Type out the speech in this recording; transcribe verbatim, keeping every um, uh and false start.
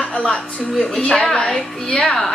A lot to it, which yeah, I like. Yeah.